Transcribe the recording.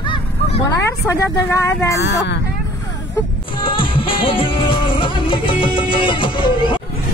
बड़ा यार सजा धजा है बहन तो।